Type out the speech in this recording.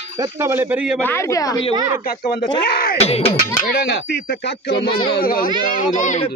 பெத்தவளை பெரியவளை உத்தமிய ஊரை காக்க வந்த சத்தியத்தை காக்க வந்த.